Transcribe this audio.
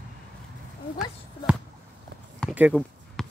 Ok.